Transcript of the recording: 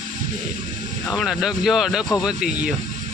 હમણાં ડગ જો ડખો પતી ગયો.